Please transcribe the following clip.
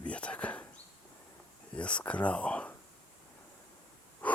Так яскраво.